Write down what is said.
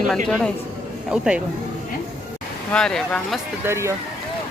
ચડાય ઉતાર્યો. વારે વાહ, મસ્ત દરિયો.